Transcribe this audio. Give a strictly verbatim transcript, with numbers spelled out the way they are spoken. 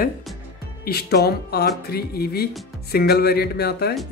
Storm R three E V single variant में आता है।